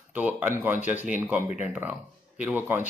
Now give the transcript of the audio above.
तो unconsciously incompetent रहा हूँ। फिर वो।